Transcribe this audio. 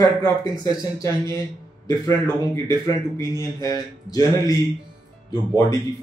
Fat grafting session चाहिए? Different लोगों की डिफरेंट ओपिनियन है। जनरली जो बॉडी की